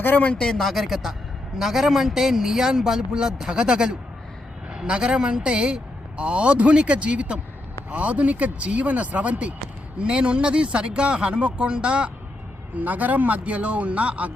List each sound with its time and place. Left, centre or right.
0.0 s speech: left
0.3 s a man's voice: centre; by 12.1 s right
12.7 s speech: right